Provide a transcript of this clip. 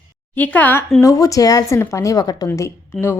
ఇక నువ్వు చేయాల్సిన పని ఒకటి ఉంది. నువ్వు.